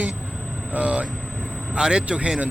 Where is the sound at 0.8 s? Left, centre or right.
Right.